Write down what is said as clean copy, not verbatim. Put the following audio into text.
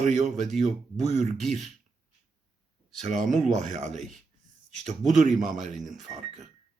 Ve diyor buyur gir. Selamullahi aleyh. İşte budur İmam Ali'nin farkı.